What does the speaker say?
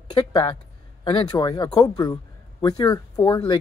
Kick back and enjoy a cold brew with your four-legged.